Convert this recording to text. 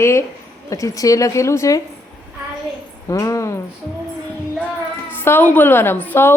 પછી છે લખેલું છે. સૌ બોલવાના, સૌ.